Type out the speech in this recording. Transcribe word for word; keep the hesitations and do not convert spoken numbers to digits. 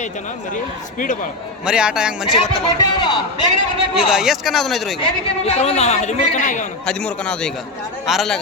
ಐತನ ಮರಿ, ಸ್ಪೀಡ್ ಭಾಳ. ಮರಿ ಆಟ ಹೆಂಗೆ ಮನ್ಸಿಗೆ ಗೊತ್ತಲ್ಲ. ಈಗ ಎಷ್ಟು ಕಣ ಅದನ್ನ ಇದ್ರು ಈಗ? ಇದ್ರ ಒಂದು ಹದಿಮೂರು ಕಣ ಆಗ್ಯಾವನ. ಹದಿಮೂರು ಕಣ ಅದು ಈಗ ಆರಲ್ಲಾಗ.